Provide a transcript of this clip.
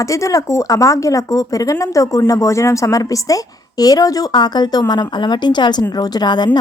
అతిథులకు అభాగ్యులకు పెరుగన్నంతో కూడిన భోజనం సమర్పిస్తే ఏ రోజు ఆకలితో మనం అలమటించాల్సిన రోజు రాదని.